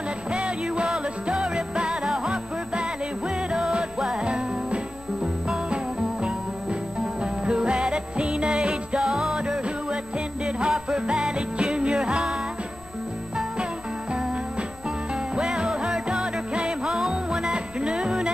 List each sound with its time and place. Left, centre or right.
0.3 s music: right
7.6 s music: centre
15.3 s music: centre